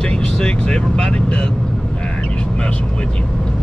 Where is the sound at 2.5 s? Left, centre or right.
Left.